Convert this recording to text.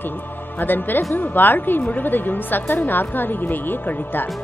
King அதன் பிறகு வாழ்க்கை முழுவதையும் சக்கர நாற்காலியிலேயே கழித்தார்.